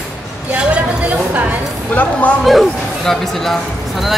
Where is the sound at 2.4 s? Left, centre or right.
Centre.